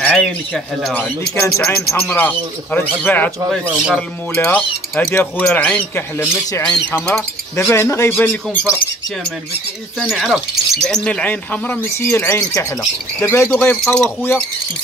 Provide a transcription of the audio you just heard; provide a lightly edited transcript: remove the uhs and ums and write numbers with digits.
عين كحلة اللي كانت عين حمراء راه تباعت، الله يسخر لمولاها. هذه أخويا راه عين كحلة ماشي عين حمراء. دابا هنا غيبان لكم فرق في الثمن باش الإنسان يعرف بان العين حمراء ماشي هي العين كحلة. دابا هادو غيبقاو أخويا.